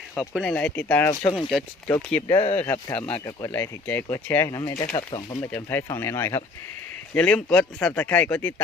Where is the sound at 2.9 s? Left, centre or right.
Left.